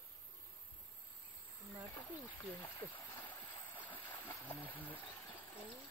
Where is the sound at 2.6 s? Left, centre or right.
Left.